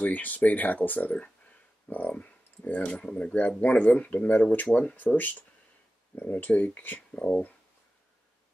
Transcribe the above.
Spade hackle feather. And I'm going to grab one of them, doesn't matter which one first. I'm going to take, I'll